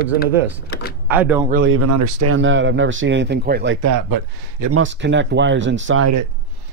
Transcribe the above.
Into this. I don't really even understand that. I've never seen anything quite like that, but it must connect wires inside it.